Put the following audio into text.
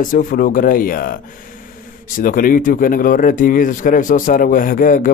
Soo follow gareeya. Sidoo kale YouTube-keena Galwareed TV subscribe soo saara. Waa hagaaga.